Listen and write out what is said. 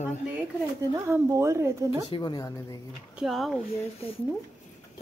हम देख रहे थे ना, हम बोल रहे थे ना। किसी को नहीं आने देगी। क्या हो गया इस।